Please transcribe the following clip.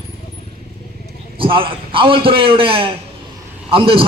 காவல்துறையுடைய அந்த.